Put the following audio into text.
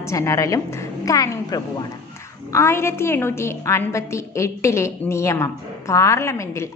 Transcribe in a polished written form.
ജനറലും Canning പ്രഭുവാണ്. 1858 നിയമം പാർലമെന്റിൽ